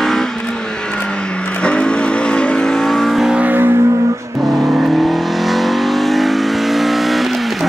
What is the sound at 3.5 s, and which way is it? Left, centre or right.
Car, right.